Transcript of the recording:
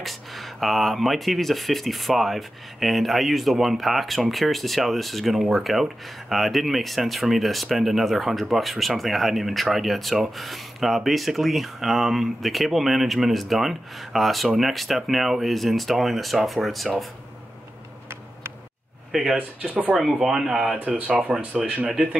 My TV's a 55 and I use the one pack, so I'm curious to see how this is going to work out. It didn't make sense for me to spend another $100 for something I hadn't even tried yet. So basically, the cable management is done. So next step now is installing the software itself. Hey guys, just before I move on to the software installation, I did think